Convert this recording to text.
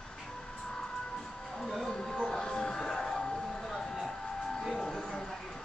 然后你就给我把这信息写下来吧，我现在在那群里，这一会儿我就开个麦给你。